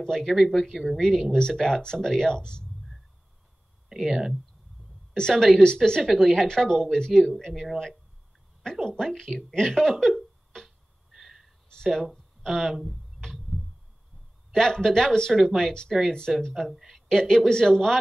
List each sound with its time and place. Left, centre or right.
0.0 s a woman's voice: centre
4.1 s speech: centre
5.3 s a woman's voice: centre
5.8 s speech: centre
6.1 s a woman's voice: centre
7.5 s speech: centre
11.1 s a sound: centre
11.7 s speech: centre
14.5 s a woman's voice: centre
16.1 s a woman's voice: centre
16.5 s a woman's voice: centre